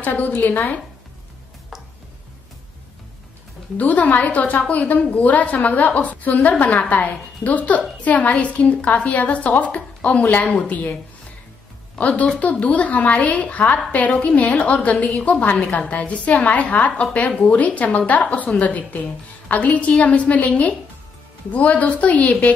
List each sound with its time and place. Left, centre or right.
0.0 s a woman's voice: left
3.7 s a woman's voice: left